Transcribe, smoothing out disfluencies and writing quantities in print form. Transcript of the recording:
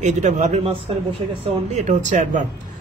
এই দুটা ভার্বের মাঝখানে বসে গেছে অনলি, এটা হচ্ছে অ্যাডভার্ব।